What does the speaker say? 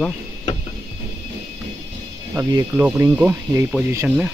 अब ये clock ring को यही पोजीशन में।